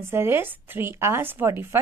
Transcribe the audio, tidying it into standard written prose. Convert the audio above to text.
Answer is 3 hours 45.